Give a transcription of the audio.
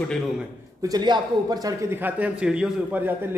छोटे रूम है। तो चलिए आपको ऊपर चढ़ के दिखाते हैं, हम सीढ़ियों से ऊपर जाते हैं।